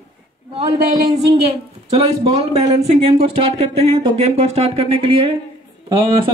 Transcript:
Ball balancing game. चलो इस ball balancing game को स्टार्ट करते हैं। तो गेम को स्टार्ट करने के लिए।